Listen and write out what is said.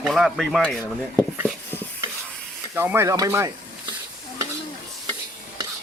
โคราชไม่ไหม้อะไรวันนี้ จะเอาไหม้หรือเอาไม่ไหม้